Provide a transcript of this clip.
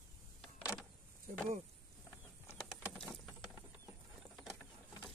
చెప్పు.